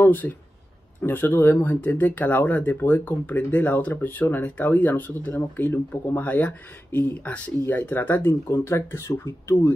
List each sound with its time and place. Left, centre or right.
0.0 s speech: left